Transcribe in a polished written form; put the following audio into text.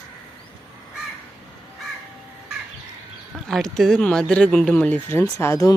அடுத்தது மதுரை குண்டுமல்லி ஃப்ரெண்ட்ஸ். அதுவும்